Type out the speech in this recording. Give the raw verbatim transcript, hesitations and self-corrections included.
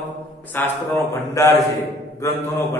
શાસ્ત્રોનો ભંડાર છે, ગ્રંથોનો.